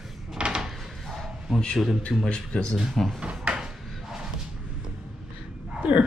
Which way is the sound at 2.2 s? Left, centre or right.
Left.